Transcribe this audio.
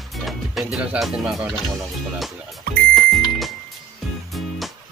Yan. Depende lang sa atin mga kaulam kung ano gusto natin na ano.